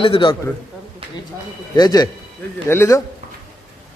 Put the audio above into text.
ಎಲ್ಲಿದ್ದು doctor? ಏಜೆ ಎಲ್ಲಿದು?